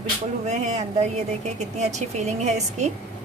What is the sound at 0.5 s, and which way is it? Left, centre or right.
A woman's voice, right.